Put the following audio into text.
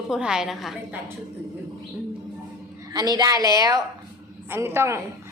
ผู้ไทยนะคะ ไม่ตัดชุดอื่น อันนี้ได้แล้ว อันนี้ต้อง